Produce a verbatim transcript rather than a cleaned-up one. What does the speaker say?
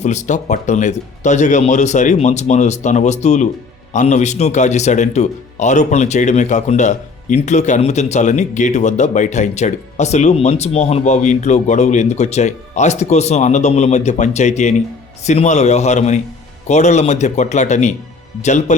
Full stop పట్టడం లేదు. తాజాగా మరోసారి మంచు మనోజ్ తన వస్తువులు అన్న విష్ణు కాజేశాడంటూ ఆరోపణలు చేయడమే కాకుండా ఇంట్లోకి అనుమతించాలని గేటు వద్ద బైఠాయించాడు. అసలు మంచు మోహన్ బాబు ఇంట్లో గొడవలు ఎందుకొచ్చాయి? ఆస్తి కోసం అన్నదమ్ముల మధ్య పంచాయతీ అని, సినిమాల వ్యవహారమని, కోడళ్ల మధ్య కొట్లాటని జల్పల్లి.